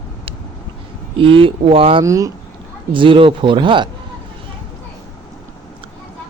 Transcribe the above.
E104, হ্যাঁ।